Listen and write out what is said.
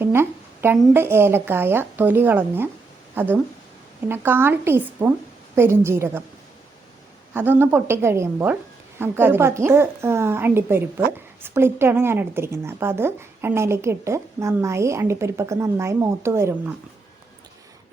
പിന്നെ 2 ഏലക്കായ തൊലി കളഞ്ഞ് അതും, പിന്നെ 1/4 ടീസ്പൂൺ പെരുംജീരകം. അതൊന്ന് പൊട്ടിക്കഴിയുമ്പോൾ നമുക്കതിലേക്ക് 10 അണ്ടിപ്പരിപ്പ് സ്പ്ലിറ്റാണ് ഞാൻ എടുത്തിരിക്കുന്നത്. അപ്പോൾ അത് എണ്ണയിലേക്ക് ഇട്ട് നന്നായി അണ്ടിപ്പരിപ്പൊക്കെ നന്നായി മൂത്ത് വരണം.